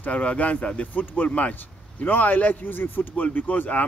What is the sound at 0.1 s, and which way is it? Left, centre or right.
Speech, left.